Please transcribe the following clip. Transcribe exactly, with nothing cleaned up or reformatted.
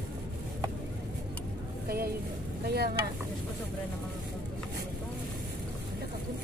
Kaya yun, kaya nga, Diyos ko, sobra na mga composite nito. Nakakunti.